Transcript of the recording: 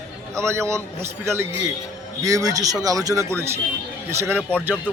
আমরা যেমন হসপিটালে গিয়ে বিএমএইচের সঙ্গে আলোচনা করেছি যে সেখানে পর্যাপ্ত।